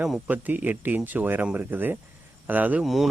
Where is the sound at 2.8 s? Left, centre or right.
Centre.